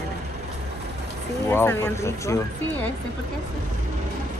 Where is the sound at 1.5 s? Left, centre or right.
Centre.